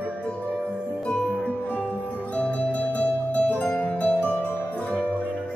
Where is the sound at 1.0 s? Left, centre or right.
Centre.